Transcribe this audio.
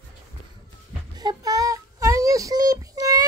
Peppa, are you sleepy now?